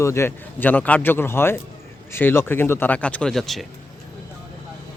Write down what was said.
যে যেন কার্যকর হয় সেই লক্ষ্যে কিন্তু তারা কাজ করে যাচ্ছে।